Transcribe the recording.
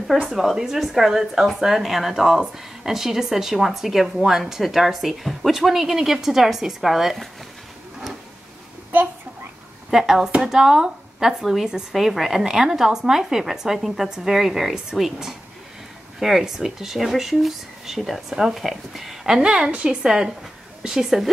First of all, these are Scarlett's Elsa and Anna dolls, and she just said she wants to give one to Darcy. Which one are you going to give to Darcy, Scarlett? This one. The Elsa doll? That's Louise's favorite, and the Anna doll's my favorite, so I think that's very, very sweet. Very sweet. Does she have her shoes? She does. Okay. And then she said this